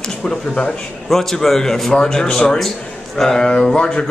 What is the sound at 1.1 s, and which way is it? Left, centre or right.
A man's voice, centre.